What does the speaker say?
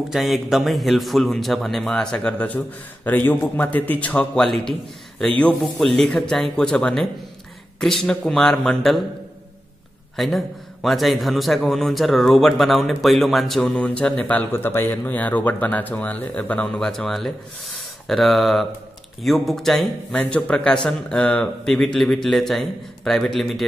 चाहिँ एकदमै हेल्पफुल हुन्छ भन्ने म आशा गर्दछु। र यो बुकमा त्यति छ क्वालिटी। र यो बुकको लेखक चाहिँ को छ भने कृष्ण कुमार मण्डल हैन, उहाँ चाहिँ धनुषाको हुनुहुन्छ र रोबोट बनाउने पहिलो मान्छे हुनुहुन्छ नेपालको। तपाईँ हेर्नु, यहाँ रोबोट बनाएको छ उहाँले, बनाउनु भएको छ उहाँले। र यो बुक चाहिँ मान्छे प्रकाशन पिभिट लिमिटले चाहिँ प्राइभेट लिमिटेड।